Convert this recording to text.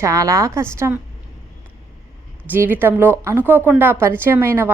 చాలా కష్టం. జీవితంలో అనుకోకుండా పరిచయమైన.